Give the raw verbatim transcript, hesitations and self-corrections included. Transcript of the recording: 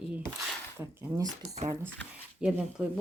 I takie, nie specjalność. Jeden.